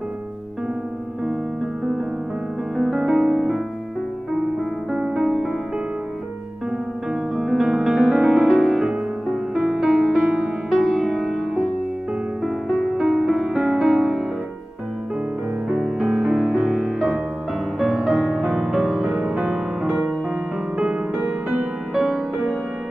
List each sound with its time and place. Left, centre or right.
2.8 s music: centre
4.9 s music: centre
7.1 s music: centre
15.7 s music: centre
21.5 s music: centre